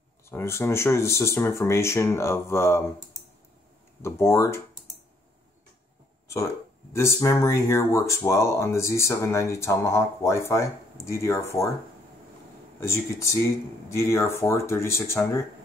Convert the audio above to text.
So I'm just going to show you the system information of the board. So this memory here works well on the Z790 Tomahawk Wi-Fi DDR4. As you can see, DDR4 3600.